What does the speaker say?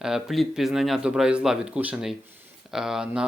Плід пізнання добра і зла відкушений на